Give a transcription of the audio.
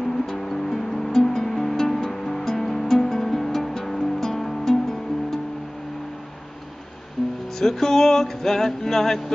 Took a walk that night.